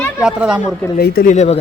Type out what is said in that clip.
यात्राधामवर केलेलं आहे. इथं लिहिलंय बघा.